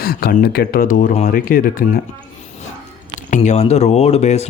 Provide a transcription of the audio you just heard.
கண்ணு கெட்டுற தூரம் வரைக்கும் இருக்குங்க. இங்கே வந்து ரோடு பேஸில்.